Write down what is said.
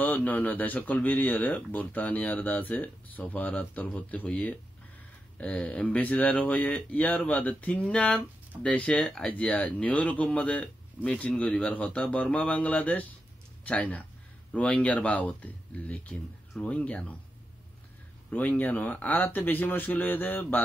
Oinno oinno dec ókkol biriyóre Burtaniyar de asé sofarar torfótti hoiyé, ambassador hoiyé, yar bade tinnán dece aijja New Yorkor mazé mitin goríbar hotá, Borma, Bangladec, China, Rohingyar babote. Lekin Rohingya no. Rohingya no. Añáratte beci muckil óiye de.